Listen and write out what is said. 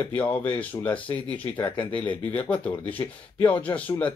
Piove sulla 16 tra Candela e il Bivio 14, pioggia sulla